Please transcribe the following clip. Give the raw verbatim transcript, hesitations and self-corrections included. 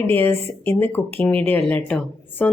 Dears, ഇന്ന് cooking video അല്ല കേട്ടോ. സോ.